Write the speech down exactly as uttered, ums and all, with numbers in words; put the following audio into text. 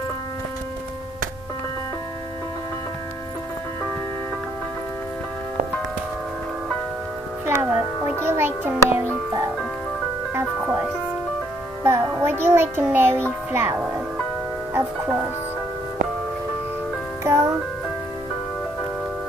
Flower, would you like to marry Bo? Of course. Bo, would you like to marry Flower? Of course. Go.